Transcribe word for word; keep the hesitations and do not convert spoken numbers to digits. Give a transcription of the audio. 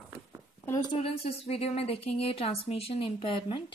Hello students, इस video में देखेंगे ट्रांसमिशन इम्पेयरमेंट।